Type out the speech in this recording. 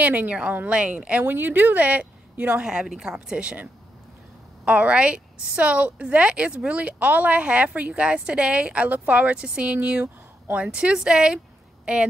In your own lane. And when you do that, you don't have any competition. All right. So that is really all I have for you guys today. I look forward to seeing you on Tuesday. And